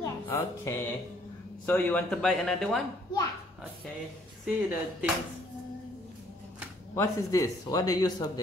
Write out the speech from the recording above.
Yes. Okay. So you want to buy another one? Yeah. Okay. See the things. What is this? What the use of this?